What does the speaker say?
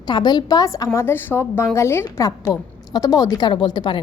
Travel pass আমাদের সব বাঙালির প্রাপ্য অথবা অধিকারও বলতে পারেন।